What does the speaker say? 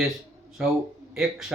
સૌ એક.